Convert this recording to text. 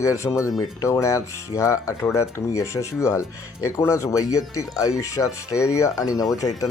गैरसमज मिटवण्यास ह्या आठवड्यात तुम्ही यशस्वी व्हाल. एकूणच वैयक्तिक आयुष्यात स्थैर्य आणि नवचैतन्य.